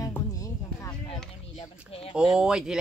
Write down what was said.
โอ้ย ที